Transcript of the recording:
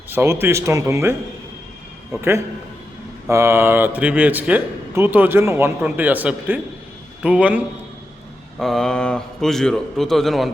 South east ఉంటుంది. Okay, 3 BHK, 2120 SFT, 2120, 21.